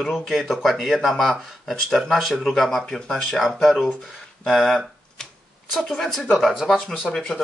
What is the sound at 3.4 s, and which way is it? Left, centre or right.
Speech, centre.